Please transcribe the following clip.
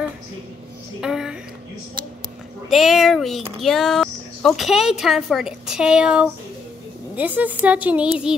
There we go. Okay, time for the tail. This is such an easy